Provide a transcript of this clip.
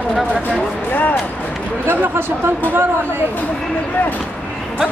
جاب لك خشبتين كبار ولا إيه؟